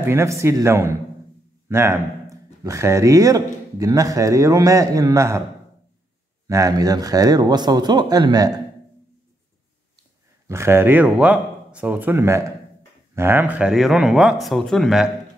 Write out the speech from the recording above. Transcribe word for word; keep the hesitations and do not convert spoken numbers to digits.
بنفس اللون. نعم، الخرير قلنا خرير ماء النهر. نعم، إذا الخرير هو صوت الماء. الخرير هو صوت الماء. نعم، خرير هو صوت الماء.